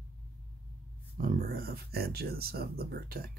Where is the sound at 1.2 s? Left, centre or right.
Right.